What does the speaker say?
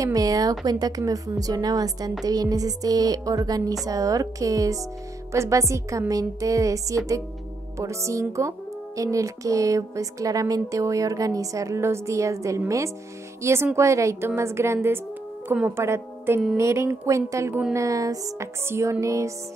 Me he dado cuenta que me funciona bastante bien es este organizador, que es pues básicamente de 7 por 5, en el que pues claramente voy a organizar los días del mes, y es un cuadradito más grande como para tener en cuenta algunas acciones.